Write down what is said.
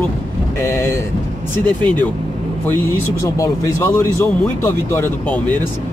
Se defendeu. Foi isso que o São Paulo fez, valorizou muito a vitória do Palmeiras.